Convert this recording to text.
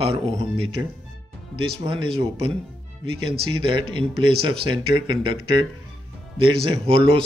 or ohmmeter. This one is open. We can see that in place of center conductor there is a hollow